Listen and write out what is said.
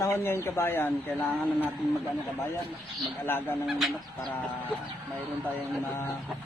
Panahon ngayon, kabayan, kailangan na natin mag-ano, kabayan, mag-alaga ng manok para mayroon tayong.